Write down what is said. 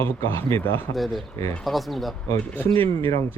가볼까 합니다. 네네. 예. 반갑습니다. 손님이랑.